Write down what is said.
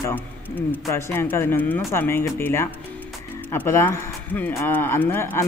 കേട്ടോ. ഇപ്രാവശ്യം ഞങ്ങൾക്ക് അതിനൊന്നും സമയം കിട്ടിയില്ല. അപ്പോൾ ദാ അന്ന്.